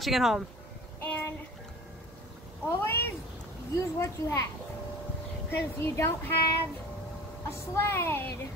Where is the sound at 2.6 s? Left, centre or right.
Left.